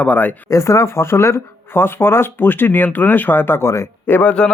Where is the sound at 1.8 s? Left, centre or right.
Left.